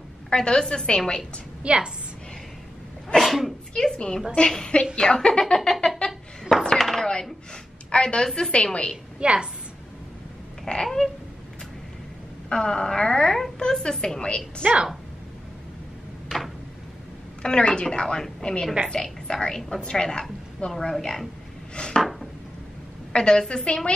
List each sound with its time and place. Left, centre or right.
0.3 s a woman's voice: centre
1.6 s a woman's voice: centre
3.2 s speech: centre
3.7 s a woman's voice: centre
6.8 s chopping: centre
7.1 s a sound: centre
7.9 s a woman's voice: centre
9.2 s a woman's voice: right
10.7 s a woman's voice: centre
12.4 s a woman's voice: centre
14.6 s a woman's voice: right
17.4 s a woman's voice: centre
23.1 s a woman's voice: centre